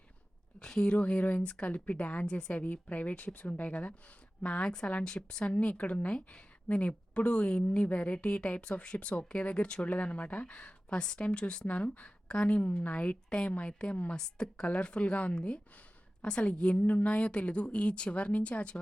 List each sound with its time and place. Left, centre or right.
0.6 s a woman's voice: centre
0.9 s a woman's voice: left